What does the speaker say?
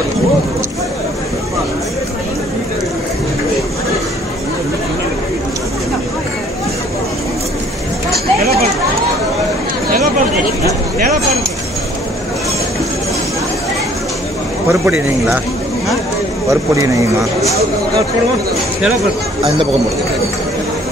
பருப்பொடி நெய்ங்களா? பருப்பொடி நெய்யுமா? இந்த பக்கம் போடுங்க.